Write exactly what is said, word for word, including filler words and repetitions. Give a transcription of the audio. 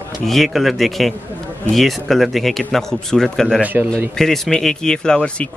ये कलर देखें, ये कलर देखें कितना खूबसूरत कलर है। फिर इसमें एक ये फ्लावर।